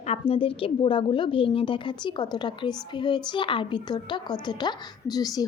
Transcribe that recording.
আপনাদেরকে বড়াগুলো ভেঙে দেখাচ্ছি কতটা ক্রিস্পি হয়েছে আর ভিতরটা কতটা জুসি।